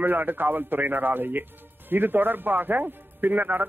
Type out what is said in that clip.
தமிழ்நாடு காவல்துறையினராலேயே. இது தொடர்பாக பின்னர் நடந்த